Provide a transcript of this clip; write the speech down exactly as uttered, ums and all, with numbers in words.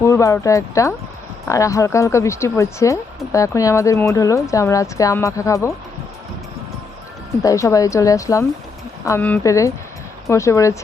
দুপুর বারোটা একটা, আর হালকা হালকা বৃষ্টি পড়ছে। তো এখনই আমাদের মুড হলো যে আমরা আজকে আম মাখা খাবো, তাই সবাই চলে আসলাম আম পেড়ে বসে পড়েছে।